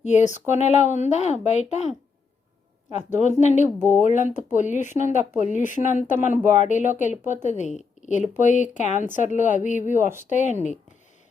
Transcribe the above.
వేసుకునేలా ఉందా బయట? అర్థమవుతుందండి. బోల్డంత పొల్యూషన్ ఉంది. ఆ పొల్యూషన్ అంతా మన బాడీలోకి వెళ్ళిపోతుంది. వెళ్ళిపోయి క్యాన్సర్లు అవి ఇవి వస్తాయండి.